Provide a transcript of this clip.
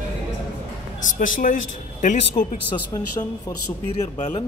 Specialized telescopic suspension for superior balance.